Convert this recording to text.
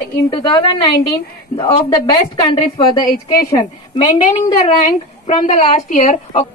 In 2019 of the best countries for the education, maintaining the rank from the last year.